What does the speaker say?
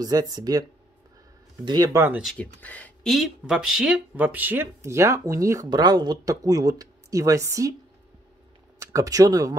Взять себе две баночки. И вообще я у них брал вот такую вот иваси, копченую в